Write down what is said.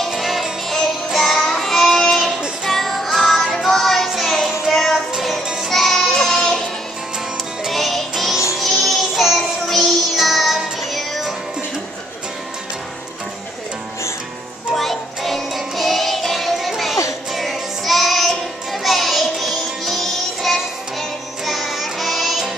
In the hay, so all the boys and girls can say, Baby Jesus, we love you. What did the pig in the manger say? The baby Jesus in the hay.